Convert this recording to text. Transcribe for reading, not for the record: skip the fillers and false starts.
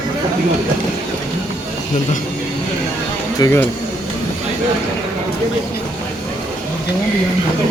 എന്താ ചോദിക്കുന്നത്?